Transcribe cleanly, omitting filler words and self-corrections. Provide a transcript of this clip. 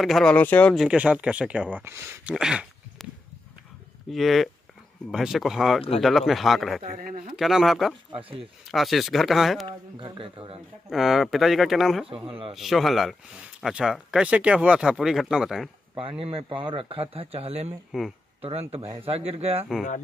घर वालों से और जिनके साथ कैसे क्या हुआ। ये भैंसे को डलप में हाँक रहे थे। क्या नाम है आपका? आशीष। आशीष। घर कहाँ है? घर कैथौरा में। पिताजी का क्या नाम है? सोहनलाल। सोहनलाल। अच्छा, कैसे क्या हुआ था, पूरी घटना बताएं। पानी में पाँव रखा था चहले में, तुरंत भैंसा गिर गया।